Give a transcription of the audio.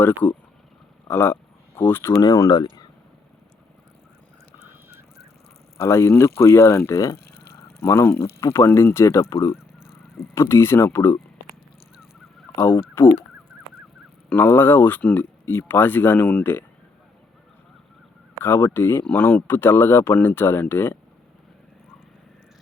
వరకు అలా కోస్తూనే ఉండాలి. అలా ఎందుకు కొయ్యాలంటే మనం ఉప్పు పండించేటప్పుడు, ఉప్పు తీసినప్పుడు ఆ ఉప్పు నల్లగా వస్తుంది ఈ పాసి కానీ ఉంటే. కాబట్టి మనం ఉప్పు తెల్లగా పండించాలంటే.